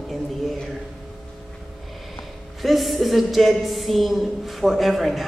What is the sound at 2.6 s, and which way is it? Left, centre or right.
A woman's voice, centre.